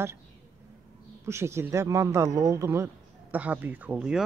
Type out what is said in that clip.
Bu şekilde mandallı oldu mu daha büyük oluyor.